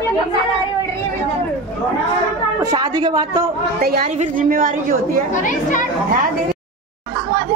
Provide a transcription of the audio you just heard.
शादी के बाद तो तैयारी फिर जिम्मेवारी की होती है।